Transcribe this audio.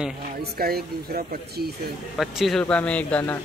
हाँ, इसका एक दूसरा 25 है। 25 रुपये में एक दाना।